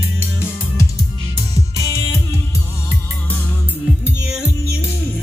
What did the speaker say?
Em còn nhớ những.